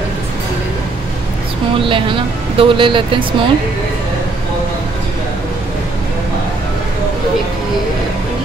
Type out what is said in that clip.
Small ले है ना, दो ले लेते हैं स्मॉल। एक ये।